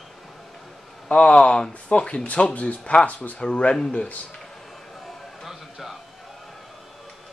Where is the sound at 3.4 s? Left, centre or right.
Left.